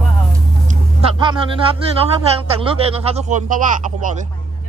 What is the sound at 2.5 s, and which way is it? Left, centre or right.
Speech, centre.